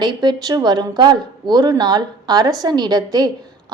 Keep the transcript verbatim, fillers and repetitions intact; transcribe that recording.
நடைபெற்று வருங்கால் ஒரு நாள் அரசனிடத்தே.